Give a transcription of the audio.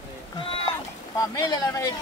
Familia la mexicana.